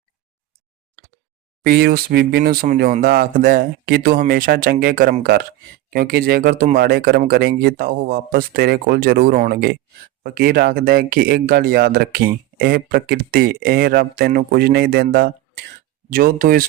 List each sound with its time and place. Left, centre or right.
1.6 s speech: right